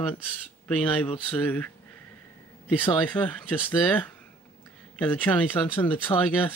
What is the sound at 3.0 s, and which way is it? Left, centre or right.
Speech, centre.